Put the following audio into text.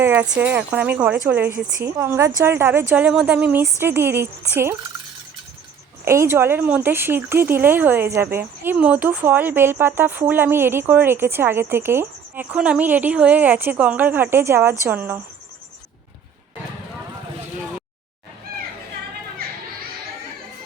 গেছে, এখন আমি ঘরে চলে এসেছি। গঙ্গার জল, ডাবের জলের মধ্যে আমি মিষ্টি দিয়ে দিচ্ছি। এই জলের মধ্যে সিদ্ধি দিলেই হয়ে যাবে। এই মধু, ফল, বেলপাতা, ফুল আমি রেডি করে রেখেছি আগে থেকেই। এখন আমি রেডি হয়ে গেছি গঙ্গার ঘাটে যাওয়ার জন্য।